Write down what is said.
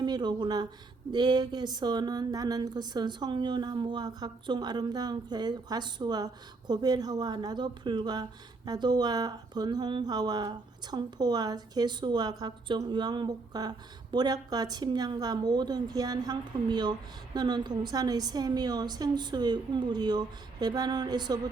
샘이로구나. 내게서는 나는 것은 석류나무와 각종 아름다운 과수와 고벨화와 나도풀과 나도와 번홍화와 청포와 개수와 각종 유황목과 몰약과 침향과 모든 귀한 향품이요. 너는 동산의 샘이요 생수의 우물이요 레바논에서부터.